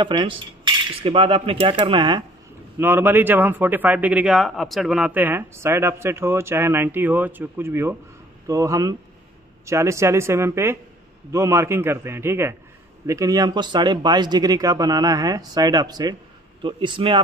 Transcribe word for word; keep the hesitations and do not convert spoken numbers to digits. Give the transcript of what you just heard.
Friends, इसके बाद आपने क्या करना है, नॉर्मली जब हम पैंतालीस डिग्री का अपसेट बनाते हैं, साइड अपसेट हो चाहे नब्बे हो चाहे कुछ भी हो, तो हम चालीस चालीस एम एम पे दो मार्किंग करते हैं, ठीक है। लेकिन ये हमको साढ़े बाईस डिग्री का बनाना है साइड अपसेट, तो इसमें आप।